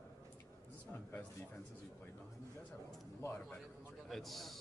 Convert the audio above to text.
Is this one of the best defenses you've played behind? You guys have a lot of veterans right now.